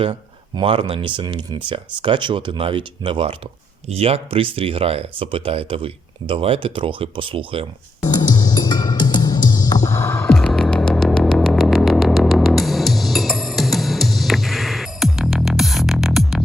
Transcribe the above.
Марна нісенітниця, скачувати навіть не варто. Як пристрій грає, запитаєте ви. Давайте трохи послухаємо.